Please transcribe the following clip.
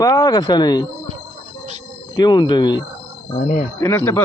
पळाला कसं का नाही ते म्हणतो मी. आणि ते नसते.